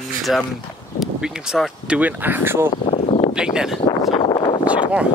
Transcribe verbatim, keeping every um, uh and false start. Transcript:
And um, we can start doing actual painting. So, see you tomorrow.